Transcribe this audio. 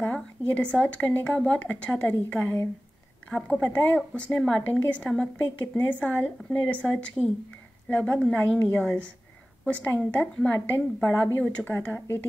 ये रिसर्च करने का बहुत अच्छा तरीका है। आपको पता है उसने मार्टिन के स्टमक पे कितने साल अपने रिसर्च की? लगभग 9 इयर्स। उस टाइम तक मार्टिन बड़ा भी हो चुका था।